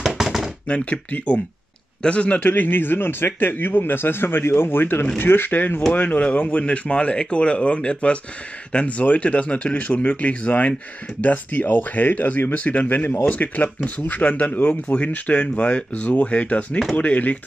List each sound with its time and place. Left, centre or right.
0.2 s knock: centre
0.7 s a man's voice: left
5.9 s speech: left